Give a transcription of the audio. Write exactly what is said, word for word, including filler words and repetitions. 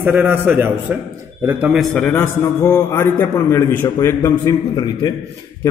સરેરાશ જ આવશે. એટલે તમે સરેરાશ નફો આ રીતે પણ મેળવી શકો, એકદમ સિમ્પલ રીતે કે.